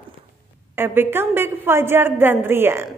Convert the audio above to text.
Epic comeback Fajar dan Rian.